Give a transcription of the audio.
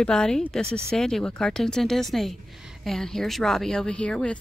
Everybody, this is Sandy with Cartoons and Disney, and here's Robbie over here with